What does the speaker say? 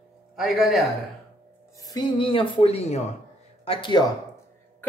Aí, galera, fininha a folhinha, ó. Aqui, ó.